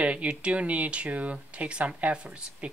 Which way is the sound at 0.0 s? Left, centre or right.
Right.